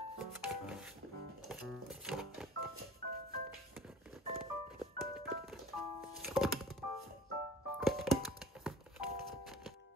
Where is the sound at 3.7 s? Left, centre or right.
Centre.